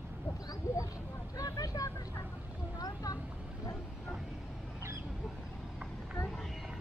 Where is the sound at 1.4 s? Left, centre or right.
Left.